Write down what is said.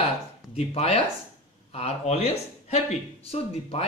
The pious are always happy. So the